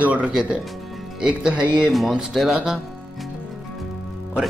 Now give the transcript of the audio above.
Order किए थे। एक तो है ये मॉन्स्टेरा का और